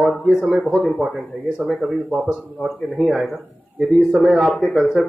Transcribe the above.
और ये समय बहुत इंपॉर्टेंट है, ये समय कभी वापस लौट के नहीं आएगा। यदि इस समय आपके कंसेप्ट।